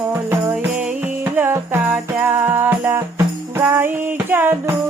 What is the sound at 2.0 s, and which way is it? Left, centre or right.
Music, right.